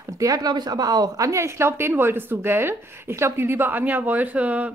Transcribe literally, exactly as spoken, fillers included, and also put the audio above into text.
Und der glaube ich aber auch. Anja, ich glaube, den wolltest du, gell? Ich glaube, die liebe Anja wollte.